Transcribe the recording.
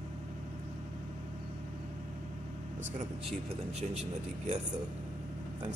It's got to be cheaper than changing the DPF though. Thanks.